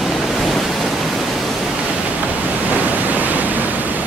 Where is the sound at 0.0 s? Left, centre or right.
Centre.